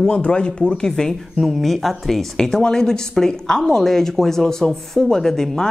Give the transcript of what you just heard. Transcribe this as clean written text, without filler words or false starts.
O Android puro que vem no Mi A3. Então, além do display AMOLED com resolução Full HD+,